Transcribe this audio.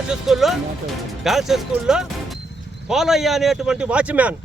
Girls స్కూల్లో పోలయ్య అనేటువంటి watchman.